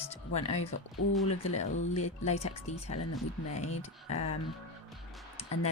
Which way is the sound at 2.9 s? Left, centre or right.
Left.